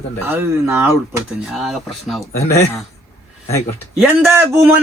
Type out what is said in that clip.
അത് നാളെ ഉൾപ്പെടുത്തും, ഞാൻ ആകെ പ്രശ്നമാവും. തന്നെ ആയിക്കോട്ടെ. എന്താ പൂമോൻ?